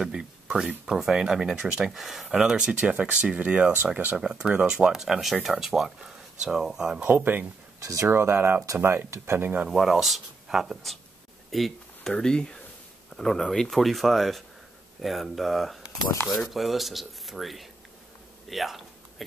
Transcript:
Should be pretty profane, I mean interesting. Another CTFXC video, so I guess I've got three of those vlogs and a Shaytards vlog. So I'm hoping to zero that out tonight, depending on what else happens. 8:30? I don't know, 8:45, and Much Later playlist is at 3. Yeah.